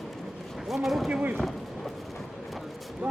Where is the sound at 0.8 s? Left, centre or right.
Centre.